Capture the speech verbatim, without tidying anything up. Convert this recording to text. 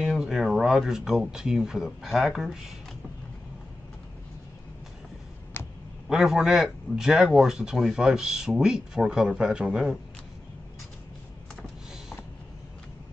Aaron Rodgers, gold team for the Packers. Leonard Fournette, Jaguars to twenty-five. Sweet four-color patch on that.